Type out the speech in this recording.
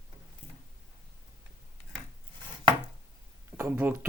Комплектує.